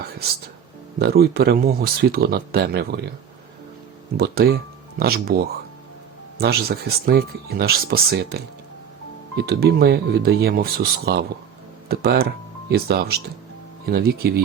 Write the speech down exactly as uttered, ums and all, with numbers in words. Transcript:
Захист, даруй перемогу світло над темрявою, бо Ти наш Бог, наш захисник і наш Спаситель, і Тобі ми віддаємо всю славу, тепер і завжди, і на віки віків.